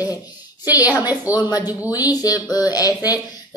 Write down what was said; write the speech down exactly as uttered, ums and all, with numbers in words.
हैं। इसीलिए हमें फोन मजबूरी से ऐसे।